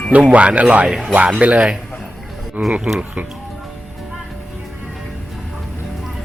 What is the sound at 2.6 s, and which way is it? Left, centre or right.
Speech, right.